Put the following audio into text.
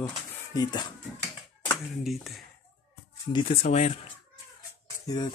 Dito. Meron dito. Dito sa wire. Dito.